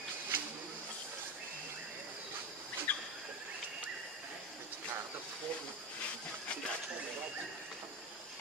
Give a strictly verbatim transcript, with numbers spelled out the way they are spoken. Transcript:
(no speech)